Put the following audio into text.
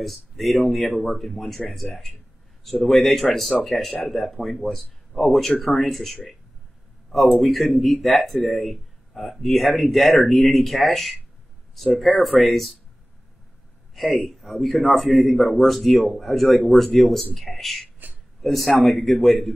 They'd only ever worked in one transaction. So the way they tried to sell cash out at that point was, oh, what's your current interest rate? Oh, well, we couldn't beat that today. Do you have any debt or need any cash? So to paraphrase, hey, we couldn't offer you anything but a worse deal. How'd you like a worse deal with some cash? Doesn't sound like a good way to do